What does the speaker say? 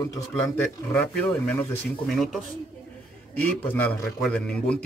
Un trasplante rápido en menos de 5 minutos. Y pues nada, recuerden, ningún